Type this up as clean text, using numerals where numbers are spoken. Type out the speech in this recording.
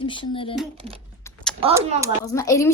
Şunları. Ozmo var. O zaman erimiş.